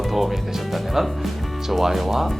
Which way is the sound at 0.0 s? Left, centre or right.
Centre.